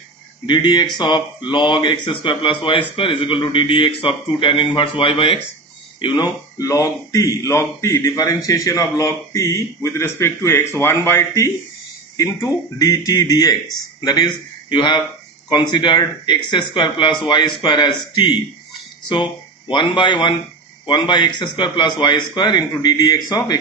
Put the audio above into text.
Ddx of log x square plus y square is equal to ddx of 2 tan inverse y by x. You know log t, differentiation of log t with respect to x, 1 by t into dt dx. That is, you have considered x square plus y square as t. So 1 by 1 by x square plus y square into ddx of